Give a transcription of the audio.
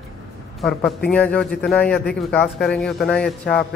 और पत्तियां जो जितना ही अधिक विकास करेंगी उतना ही अच्छा आपके।